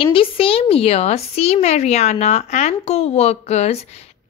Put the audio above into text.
In the same year, C. Mariana and co-workers